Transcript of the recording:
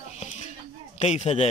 كيف ذلك؟